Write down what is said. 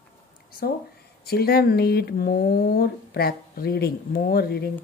So children need more reading, more reading.